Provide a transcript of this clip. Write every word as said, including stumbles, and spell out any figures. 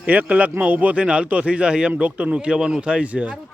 એક કલાકમાં ઊભો થઈને હાલતો થઈ જાય એમ ડૉક્ટરનું કહેવાનું થાય છે.